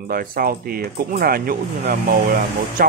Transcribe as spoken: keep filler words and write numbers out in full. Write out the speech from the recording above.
Đời sau thì cũng là nhũ nhưng là màu là màu trong.